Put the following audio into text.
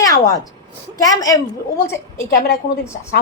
আওয়াজ। ও বলছে এই ক্যামেরায় কোনোদিন।